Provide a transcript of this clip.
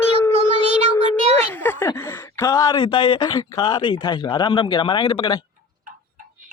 ખારી થાય, ખારી થાય. રામ રામ કે મારા આંગળી પકડાય.